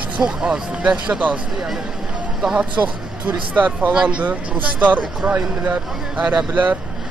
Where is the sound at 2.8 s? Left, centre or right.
Right.